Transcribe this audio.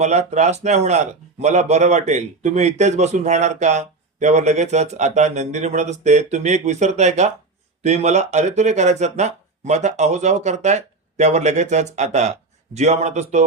मला त्रास नाही होणार, मला बरं वाटेल, तुम्ही इथेच बसून राहणार का? त्यावर लगेचच आता नंदिनी म्हणत असते, तुम्ही एक विसरताय का? तुम्ही मला अरे तुरे करायचात ना, मग आता अहोजाहो करताय. त्यावर लगेचच आता जीवा म्हणत असतो.